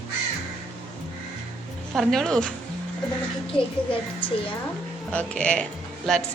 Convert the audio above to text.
പറഞ്ഞോളൂ. അപ്പൊ നമുക്ക് കേക്ക് കട്ട് ചെയ്യാം. Okay, let's.